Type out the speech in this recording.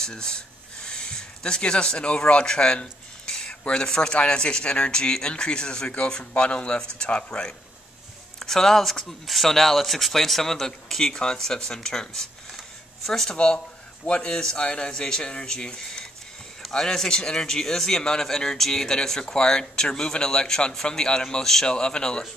This gives us an overall trend where the first ionization energy increases as we go from bottom left to top right. So now let's explain some of the key concepts and terms. First of all, what is ionization energy? Ionization energy is the amount of energy that is required to remove an electron from the outermost shell of an